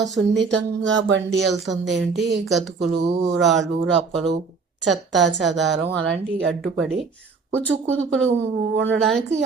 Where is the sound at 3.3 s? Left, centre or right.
Centre.